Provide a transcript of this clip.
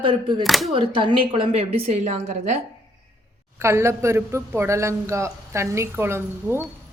பருப்பு வச்சு ஒரு தண்ணி குழம்பு எப்படி செய்யலாங்கிறத, கடலப்பருப்பு புடலங்காய் தண்ணி குழம்பும்.